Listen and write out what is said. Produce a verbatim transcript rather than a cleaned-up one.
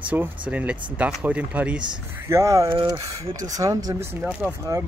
Zu, zu den letzten Tag heute in Paris? Ja, äh, interessant, ein bisschen nervenaufreibend.